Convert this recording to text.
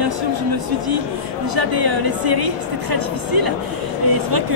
Bien sûr, je me suis dit déjà les séries, c'était très difficile. Et c'est vrai que